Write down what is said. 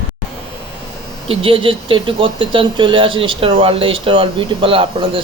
কি যে যে ট্যাটু করতে চান চলে আসেন স্টার ওয়ার্ল্ডে, star world beauty parlour আপনাদের।